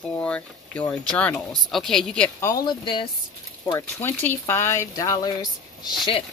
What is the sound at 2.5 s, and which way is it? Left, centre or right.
Speech, centre.